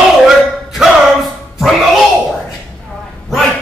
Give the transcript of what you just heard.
Joy comes from the Lord. Right.